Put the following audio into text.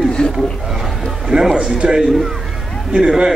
Iripo ina mazita enyu ine.